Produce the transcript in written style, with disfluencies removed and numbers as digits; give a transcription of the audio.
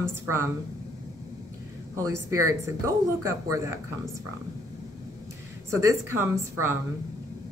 From Holy Spirit said, go look up where that comes from. So this comes from